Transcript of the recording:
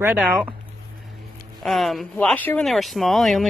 Spread out. Last year when they were small, I only